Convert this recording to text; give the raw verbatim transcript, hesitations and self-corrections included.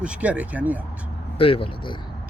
Gerekeni yaptı. Eyvallah dayı.